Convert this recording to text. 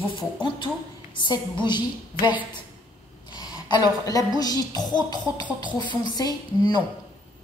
Vous faut en tout 7 bougies vertes. Alors, la bougie trop, trop, trop, trop foncée, non.